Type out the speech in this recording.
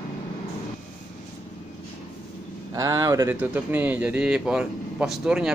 Nah, udah ditutup nih. Jadi posturnya